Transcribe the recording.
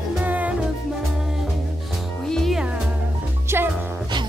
Man of mine, we are can.